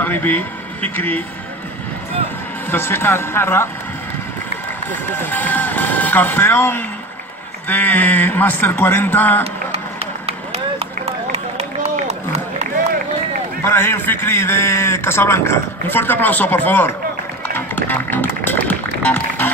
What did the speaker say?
المغربي فكري، تصفيقات حارة. Campeón de Master 40, Brahim Fikri de Casablanca. Un fuerte aplauso, por favor.